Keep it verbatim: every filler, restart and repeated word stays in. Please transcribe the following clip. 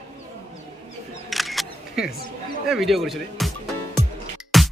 এই ভিডিঅ' কৰিছোঁ দেই।